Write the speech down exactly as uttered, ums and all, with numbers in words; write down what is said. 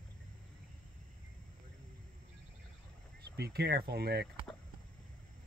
Just be careful, Nick.